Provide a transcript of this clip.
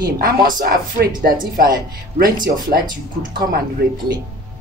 I'm also afraid that if I rent your flat, you could come and rape me.